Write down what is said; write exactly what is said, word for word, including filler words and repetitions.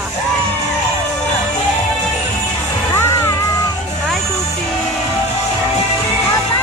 Bye. Bye, Goofy.